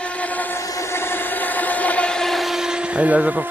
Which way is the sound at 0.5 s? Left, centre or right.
Left.